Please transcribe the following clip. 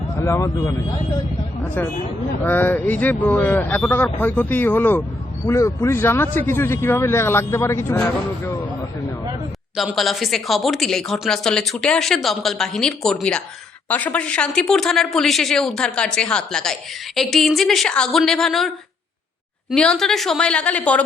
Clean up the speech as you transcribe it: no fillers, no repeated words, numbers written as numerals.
তাহলে আমার দোকানে। আচ্ছা, এই যে এত টাকার ক্ষয়ক্ষতি হলো, পুলিশ জানাচ্ছে কিছু যে কিভাবে লাগতে পারে কিছু? না, এখনো কেউ আসেনি আমার কাছে। দমকল অফিসে খবর দিলে ঘটনাস্থলে ছুটে আসে দমকল বাহিনীর কর্মীরা। পাশাপাশি শান্তিপুর থানার পুলিশ এসে উদ্ধার কার্যে হাত লাগায়। একটি ইঞ্জিন এসে আগুন নেভানোর নিয়ন্ত্রণে সময় লাগালে।